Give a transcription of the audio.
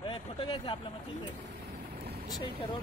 Photo घ्यायचे आपल्या मग इथे रोड.